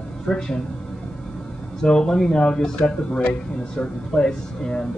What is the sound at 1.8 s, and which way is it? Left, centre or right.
Speech, centre.